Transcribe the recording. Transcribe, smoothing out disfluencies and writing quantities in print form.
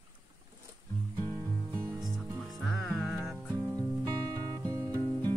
Masak-masak.